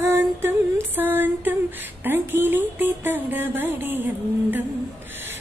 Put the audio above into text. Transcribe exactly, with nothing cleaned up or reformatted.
శాంతం శాంతం తగిలితే తడబడే అందం.